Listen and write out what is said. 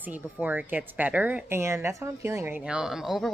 Before it gets better, and that's how I'm feeling right now. I'm overwhelmed.